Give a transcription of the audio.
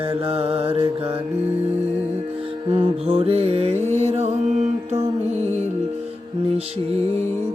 বেলার গানে ভোরের অন্তমিল নিশীথ।